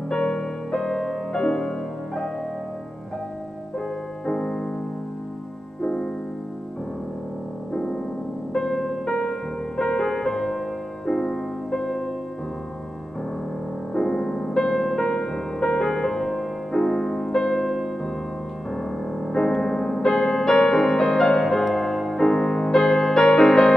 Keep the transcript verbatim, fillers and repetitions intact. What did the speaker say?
(no speech)